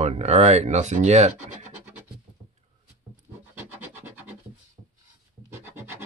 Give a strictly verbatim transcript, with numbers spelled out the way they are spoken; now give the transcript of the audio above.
All right, nothing yet.